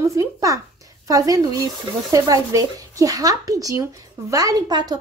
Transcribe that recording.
Vamos limpar. Fazendo isso, você vai ver que rapidinho vai limpar a tua